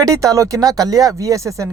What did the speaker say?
ತಾಲೂಕಿನ ಕಲ್ಯ ವಿಎಸ್ಎಸ್ಎನ್.